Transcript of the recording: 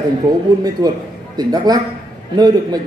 Thành phố Buôn Mê Thuột, tỉnh Đắk Lắk, nơi được mệnh.